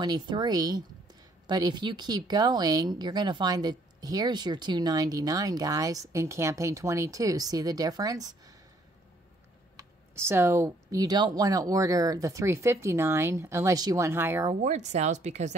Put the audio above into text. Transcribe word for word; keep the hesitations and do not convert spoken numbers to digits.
twenty-three. But if you keep going, you're gonna find that here's your two ninety-nine, guys, in campaign twenty-two. See the difference? So you don't wanna order the three fifty-nine unless you want higher award sales, because